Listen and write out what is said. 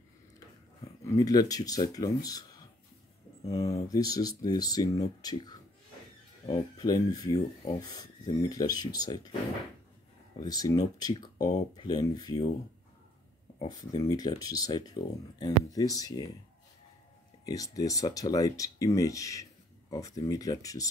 Midlatitude cyclones. This is the synoptic or plane view of the midlatitude cyclone. The synoptic or plane view of the midlatitude cyclone. And this here is the satellite image of the midlatitude.